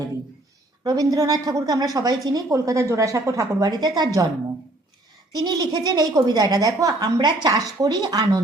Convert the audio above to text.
রবীন্দ্রনাথ ঠাকুরকে আমরা সবাই চিনি, কলকাতার জোড়াসাঁকো ঠাকুরবাড়িতে তার জন্ম। তিনি লিখেছেন এই কবিতাটা, দেখো, আমরা চাষ করি আনন্দ।